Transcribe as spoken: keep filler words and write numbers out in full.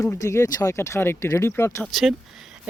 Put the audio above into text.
দিকে ছয় কাঠার একটি রেডি প্লট চাচ্ছেন।